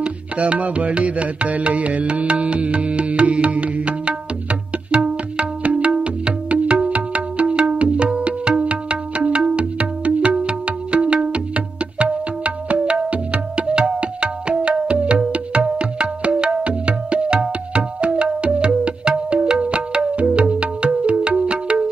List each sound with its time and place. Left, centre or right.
0.0 s music: right
13.1 s tabla: right
20.2 s music: right